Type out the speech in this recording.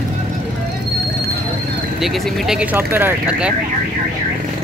ये किसी मीठे की शॉप पे रखा है।